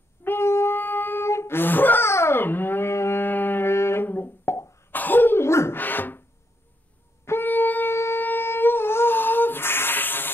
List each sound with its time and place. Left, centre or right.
0.2 s a sound: left
0.7 s music: left
1.2 s a sound: left
2.0 s dog: left
4.1 s guitar: left
4.9 s cough: left
5.4 s beatboxing: left
5.8 s a sound: left
7.2 s shofar: left
7.9 s humming: left